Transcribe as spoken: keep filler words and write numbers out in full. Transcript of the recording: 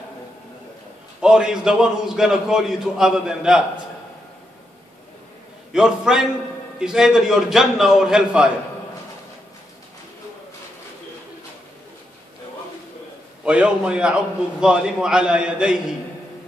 Or he is the one who's going to call you to other than that. Your friend is either your Jannah or hellfire. وَيَوْمَ يَعُضُّ الظَّالِمُ عَلَى يَدَيْهِ.